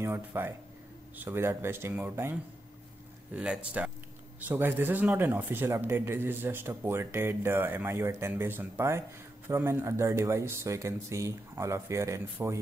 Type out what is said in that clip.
Note 5. So without wasting more time, let's start. So guys, this is not an official update, this is just a ported MIUI 10 based on Pie from another device. So you can see all of your info.